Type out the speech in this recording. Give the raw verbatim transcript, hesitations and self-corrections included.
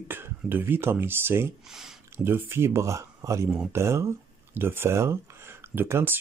De vitamine C, de fibres alimentaires, de fer, de calcium.